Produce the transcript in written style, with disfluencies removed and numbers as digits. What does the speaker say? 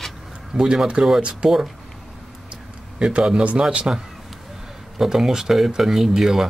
Будем открывать спор. Это однозначно, потому что это не дело.